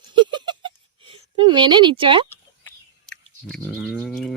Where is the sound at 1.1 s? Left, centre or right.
Centre.